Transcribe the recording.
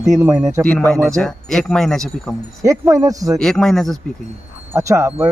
3 महिन्याच्या 3 महिन्याच्या, 1 महिन्याच्या पिकामध्ये. एक महिन्याच? एक महिन्याचंच पीक आहे. अच्छा.